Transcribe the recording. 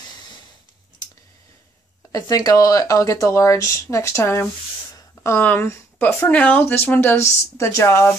I think I'll get the large next time. But for now, this one does the job.